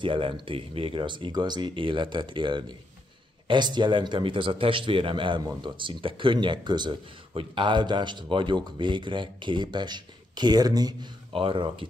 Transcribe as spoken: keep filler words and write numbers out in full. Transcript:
Jelenti végre az igazi életet élni. Ezt jelenti, amit ez a testvérem elmondott, szinte könnyek között, hogy áldást vagyok végre képes kérni arra, aki